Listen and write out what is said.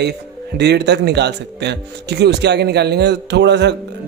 Digit तक निकाल सकते हैं, क्योंकि उसके आगे निकालेंगे तो थोड़ा सा।